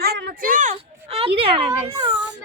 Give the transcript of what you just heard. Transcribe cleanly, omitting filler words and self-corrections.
നമുക്ക് ഇത് കാണാം ഗൈസ്.